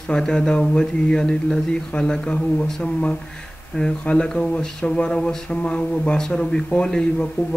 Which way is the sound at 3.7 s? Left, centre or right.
Left.